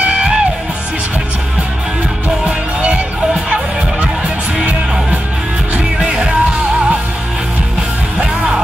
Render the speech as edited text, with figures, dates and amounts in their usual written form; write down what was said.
Nemusíš klečet na kolenou, budem si jenom chvíli hrát. Hrát.